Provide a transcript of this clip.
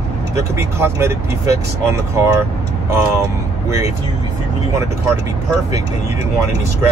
There could be cosmetic defects on the car, where if you really wanted the car to be perfect and you didn't want any scratches.